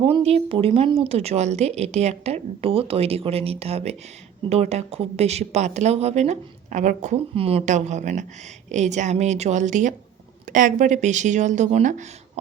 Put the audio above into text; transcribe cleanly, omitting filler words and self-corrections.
লবণ দিয়ে পরিমাণ মতো জল দিয়ে এটি একটা ডো তৈরি করে নিতে হবে। ডোটা খুব বেশি পাতলাও হবে না, আবার খুব মোটাও হবে না। এই যে আমি জল দিয়ে একবারে বেশি জল দেবো না।